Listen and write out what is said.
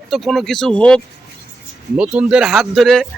তো কোনো কিছু হোক, নতুনদের হাত ধরে।